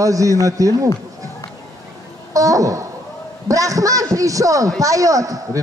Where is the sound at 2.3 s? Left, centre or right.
Right.